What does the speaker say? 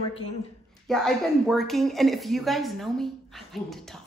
Working. Yeah, I've been working, and if you guys know me, I like to talk.